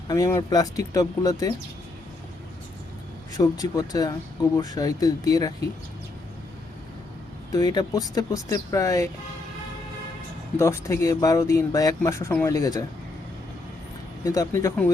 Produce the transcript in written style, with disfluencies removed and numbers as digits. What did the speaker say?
আমি আমার প্লাস্টিক টবগুলোতে সবজি পচা, গোবর সার ইত্যাদি দিয়ে রাখি। তো এটা পচতে পচতে প্রায় 10 থেকে 12 দিন বা এক মাসও সময় লেগে যায়। কিন্তু আপনি যখন